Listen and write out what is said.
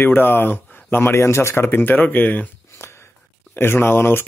La Maria Àngels Carpintero, que és una dona.